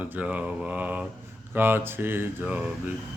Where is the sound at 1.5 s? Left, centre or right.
Right.